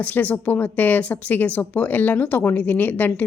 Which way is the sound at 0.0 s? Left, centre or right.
Left.